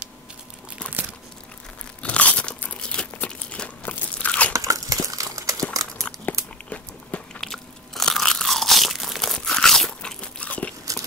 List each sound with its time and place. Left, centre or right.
2.0 s crumpling: centre
3.8 s crunch: left
4.5 s a sound: right
6.0 s biting: left
7.3 s crunch: centre
10.2 s crunch: centre